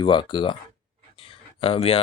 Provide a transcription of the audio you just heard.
ഒഴിവാക്കുക.